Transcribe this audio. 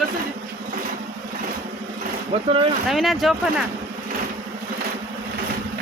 ನವೀನ, ಜೋಪಾನ.